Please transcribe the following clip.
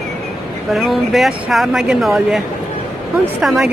Agora vamos ver achar a Magnólia. Onde está a Magnólia?